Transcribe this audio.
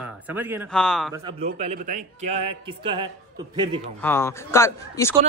हाँ, समझ गए ना? हाँ। बस अब लोग पहले बताएं क्या है, किसका है, तो फिर दिखाऊंगा। हाँ, कल इसको ना।